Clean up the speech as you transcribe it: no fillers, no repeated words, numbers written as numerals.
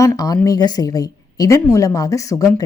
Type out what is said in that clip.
ஆன்மீக சேவை. இதன் மூலமாக சுகம்.